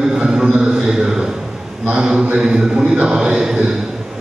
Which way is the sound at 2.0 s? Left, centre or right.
Centre.